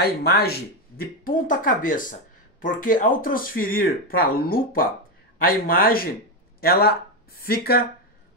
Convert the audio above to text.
A imagem de ponta cabeça, porque ao transferir para a lupa, a imagem ela fica